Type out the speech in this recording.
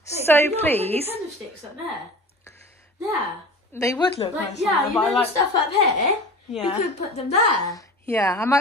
So pleased. Candlesticks up there. Yeah. They would look nice. Yeah, you know the stuff up here? Yeah. You could put them there. Yeah, I might.